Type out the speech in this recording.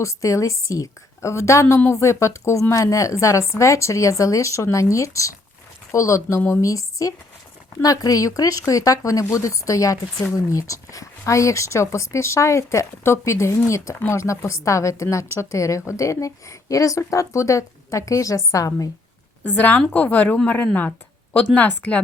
Пустили сік. В даному випадку в мене зараз вечір, я залишу на ніч в холодному місці, накрию кришкою, і так вони будуть стояти цілу ніч. А якщо поспішаєте, то під гніт можна поставити на 4 години, і результат буде такий же самий. Зранку варю маринад. Одна склянка.